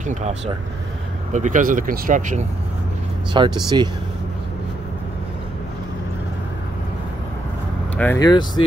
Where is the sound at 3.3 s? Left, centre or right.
Centre.